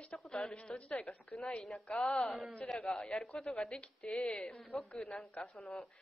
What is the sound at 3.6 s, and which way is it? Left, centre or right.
A woman's voice, left.